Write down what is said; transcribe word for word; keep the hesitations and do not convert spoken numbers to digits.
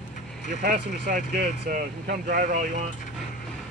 Your passenger side's good, so you can come drive all you want.